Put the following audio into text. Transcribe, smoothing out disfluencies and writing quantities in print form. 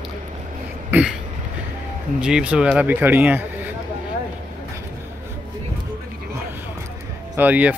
Jeeps वगैरह भी खड़ी हैं। और ये।